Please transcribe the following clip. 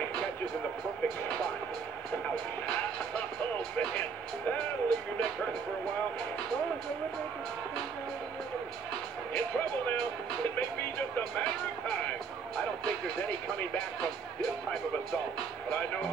Catches in the perfect spot. Ouch. Oh, man. That'll leave your neck hurting for a while. In trouble now. It may be just a matter of time. I don't think there's any coming back from this type of assault. But I know.